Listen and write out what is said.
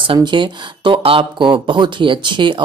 समझे तो आपको बहुत ही अच्छी।